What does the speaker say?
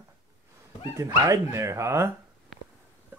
You can hide in there, huh?